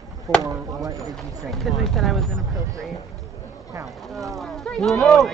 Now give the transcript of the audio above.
For what did you say? Because they said I was inappropriate. How? 2-0.